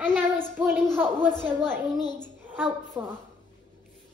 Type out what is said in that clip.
And now it's boiling hot water, what you need help for.